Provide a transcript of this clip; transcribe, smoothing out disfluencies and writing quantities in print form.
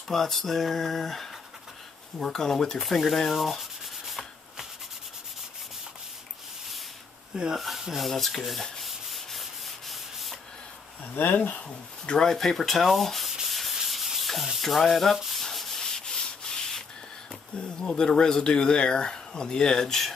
Spots there. Work on them with your fingernail. Yeah, that's good. And then dry paper towel, kind of dry it up. There's a little bit of residue there on the edge.